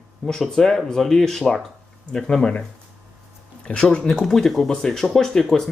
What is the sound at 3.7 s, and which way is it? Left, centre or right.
Speech, left.